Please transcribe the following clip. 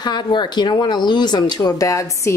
Hard work. You don't want to lose them to a bad seed.